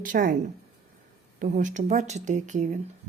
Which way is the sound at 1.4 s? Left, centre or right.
Right.